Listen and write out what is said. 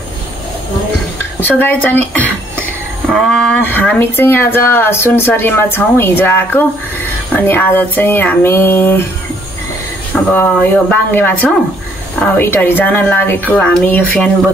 So guys, अनि हामी चाहिँ आज सुनसरीमा छौँ, हिजो आएको। अनि आज चाहिँ हामी अब यो बाङ्गेमा छौँ। अब इटहरी जान लागेको हामी यो फ्यान।